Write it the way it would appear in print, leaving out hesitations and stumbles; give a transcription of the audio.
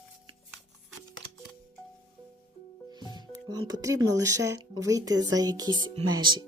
Вам потрібно лише вийти за якісь межі.